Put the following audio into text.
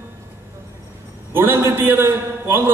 ഗുണം കിട്ടിയത് കോൺഗ്രസ്.